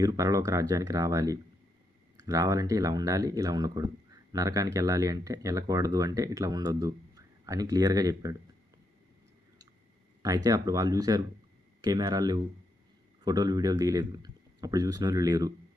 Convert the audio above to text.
మీరు పరలోక రాజ్యానికి రావాలి, రావాలంటే ఇలా ఉండాలి, ఇలా ఉండకూడదు. నరకానికి వెళ్ళాలి అంటే వెళ్ళకూడదు అంటే ఇట్లా ఉండొద్దు అని క్లియర్గా చెప్పాడు. అయితే అప్పుడు వాళ్ళు చూశారు, కెమెరాలు లేవు, ఫోటోలు వీడియోలు తీయలేదు, అప్పుడు చూసిన వాళ్ళు లేరు.